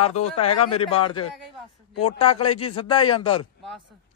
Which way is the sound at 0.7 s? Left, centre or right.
Centre.